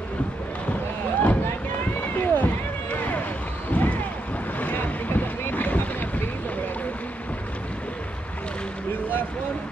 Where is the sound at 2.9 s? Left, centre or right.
Left.